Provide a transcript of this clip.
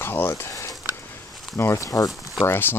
Call it North Heart Grassland.